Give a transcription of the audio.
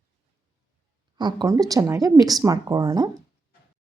ಹಾಕ್ಕೊಂಡು ಚೆನ್ನಾಗಿ ಮಿಕ್ಸ್ ಮಾಡ್ಕೊಳ್ಳೋಣ.